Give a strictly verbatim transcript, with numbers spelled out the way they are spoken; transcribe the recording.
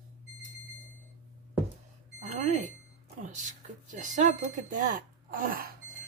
All right, I'll scoop this up. Look at that. Ah.